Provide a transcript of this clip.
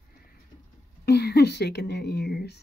Shaking their ears.